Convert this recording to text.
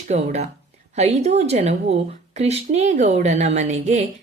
ಗೌಡ. ಐದೂ ಜನವು ಕೃಷ್ಣೇಗೌಡನ ಮನೆಗೆ.